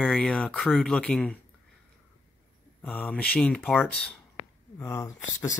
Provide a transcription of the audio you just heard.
Very crude looking machined parts, specific.